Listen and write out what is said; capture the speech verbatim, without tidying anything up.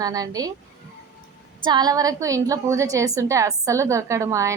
చాలా వరకు ఇంట్లో పూజ చేస్తుంటే అస్సలు దొరకడు మా ఆయన.